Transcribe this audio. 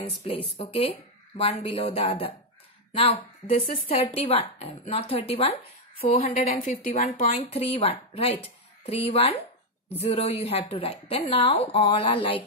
Place, okay, one below the other. Now this is 31, not 31, 451.31, right? 310 you have to write. Then now all are like.